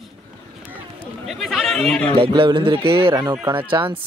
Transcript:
லெக்கில் விழுந்திருக்கு, run அவுட்கான chance.